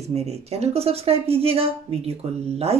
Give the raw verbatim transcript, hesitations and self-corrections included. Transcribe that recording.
मेरे चैनल को सब्सक्राइब कीजिएगा, वीडियो को लाइक।